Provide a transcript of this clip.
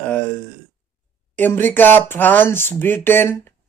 America, France, Britain.